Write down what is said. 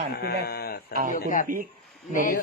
คุณแม่ คุณบิ๊ก แม่